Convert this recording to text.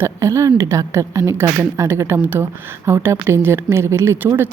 ఎలా అండి డాక్టర్ అని గగన్ అడగటంతో out of danger, మీరు వెళ్ళి చూడొచ్చు.